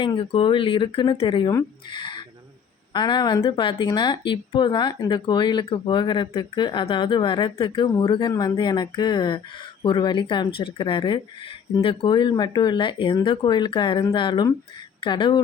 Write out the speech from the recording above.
இங்கே கோவில் இருக்குன்னு தெரியும். ஆனால் வந்து பார்த்திங்கன்னா இப்போ தான் இந்த கோயிலுக்கு போகிறதுக்கு, அதாவது வரத்துக்கு முருகன் வந்து எனக்கு ஒரு வழி காமிச்சிருக்கிறாரு. இந்த கோயில் மட்டும் இல்லை, எந்த கோயிலுக்காக இருந்தாலும் கடவுள்.